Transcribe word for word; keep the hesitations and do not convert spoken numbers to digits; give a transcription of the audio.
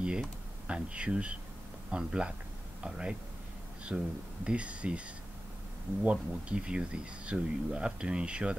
Here and choose on black. All right, so this is what will give you this. So you have to ensure.